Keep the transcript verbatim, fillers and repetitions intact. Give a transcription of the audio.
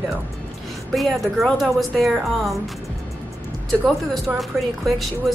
But yeah, the girl that was there, um, to go through the store pretty quick, she was.